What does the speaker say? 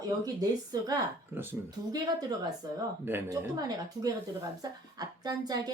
여기 네스가 그렇습니다. 두 개가 들어갔어요. 네네. 조그만 애가 두 개가 들어가면서 앞단짝에.